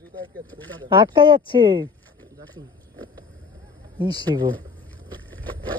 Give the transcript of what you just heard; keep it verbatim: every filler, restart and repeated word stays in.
আটকা যাচ্ছে। ইসে গো।